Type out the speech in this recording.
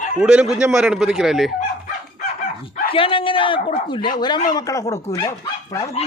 കൂടുതലും കുഞ്ഞന്മാരാണ് ഇപ്പൊ നിൽക്കണല്ലേ? വിൽക്കാൻ അങ്ങനെ കൊടുക്കൂല, ഒരമ്മ മക്കളെ കൊടുക്കൂല. പ്രാവ്.